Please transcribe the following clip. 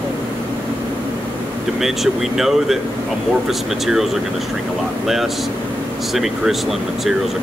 Dimension, we know that amorphous materials are going to shrink a lot less. Semicrystalline materials are